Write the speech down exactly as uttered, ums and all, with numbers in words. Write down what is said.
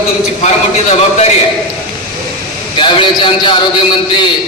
तुमची फार मोठी जबाबदारी आहे. त्यावेळेचे आमचे आरोग्यमंत्री.